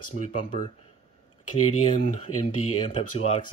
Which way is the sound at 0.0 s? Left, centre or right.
Left.